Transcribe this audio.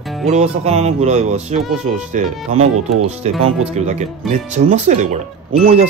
俺は魚のフライは塩コショウして卵通してパン粉つけるだけ。めっちゃうまそうやでこれ。思い出。